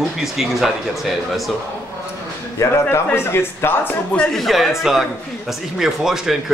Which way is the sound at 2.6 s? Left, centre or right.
Left.